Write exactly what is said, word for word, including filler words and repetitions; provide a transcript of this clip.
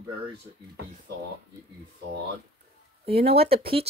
Blueberries that you de-thawed, that you thawed. You know what? The peach.